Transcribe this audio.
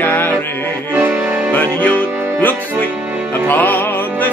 Carriage, but you'd look sweet upon the